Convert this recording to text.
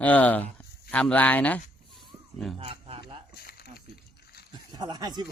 เออทำลายนะ ถาดละ 50 ถาดละ50